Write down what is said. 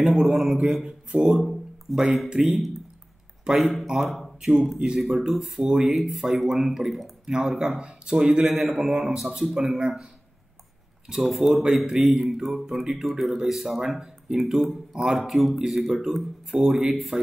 என்ன போடுவோம் நமக்கு? 4 by 3 pi r cube is equal to 4851 படிப்போம், ஞாபகம் இருக்கா? ஸோ இதுலேருந்து என்ன பண்ணுவோம்? நம்ம சப்ஸ்டியூட் பண்ணுங்களேன். So 4 by 3 into 22 divide by 7 into r cube is equal to 4851.